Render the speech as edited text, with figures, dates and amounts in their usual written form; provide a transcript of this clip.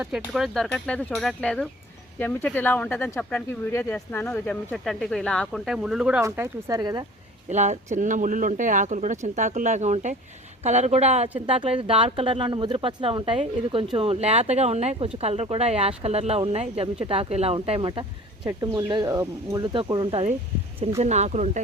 చెట్లు కూడా దొరకట్లేదు, చూడట్లేదు. జమ్మి చెట్టు ఇలా ఉంటుందని చెప్పడానికి వీడియో చేస్తున్నాను. జమ్మి చెట్టు అంటే ఇలా ఆకు ఉంటాయి, ముళ్ళులు కూడా ఉంటాయి. చూసారు కదా, ఇలా చిన్న ముళ్ళులు ఉంటాయి, ఆకులు కూడా చింతాకుల్లాగా ఉంటాయి. కలర్ కూడా చింతాకులు అయితే డార్క్ కలర్లో ఉండి ముదురు పచ్చలా ఉంటాయి. ఇది కొంచెం లేతగా ఉన్నాయి, కొంచెం కలర్ కూడా యాష్ కలర్లో ఉన్నాయి. జమ్మి చెట్టు ఆకు ఇలా ఉంటాయి అన్నమాట. చెట్టు ముళ్ళుతో కూడా ఉంటుంది, చిన్న చిన్న ఆకులు ఉంటాయి.